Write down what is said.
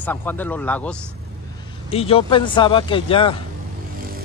San Juan de los Lagos. Y yo pensaba que ya.